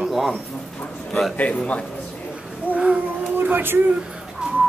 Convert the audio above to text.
Long. But hey, who am I? Ooh, Dwight Schrute.